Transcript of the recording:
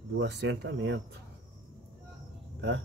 Do assentamento, tá?